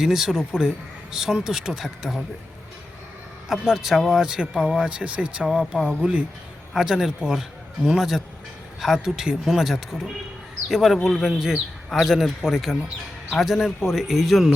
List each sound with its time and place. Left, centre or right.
0.0 s a man's voice: centre
3.5 s a man's voice: centre